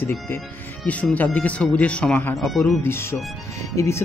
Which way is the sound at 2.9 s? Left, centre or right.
Left.